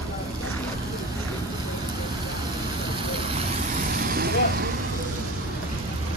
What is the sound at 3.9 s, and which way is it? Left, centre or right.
Vehicle, right.